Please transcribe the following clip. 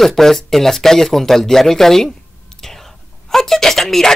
Después, en las calles junto al diario El Clarín. ¿A quién te están mirando?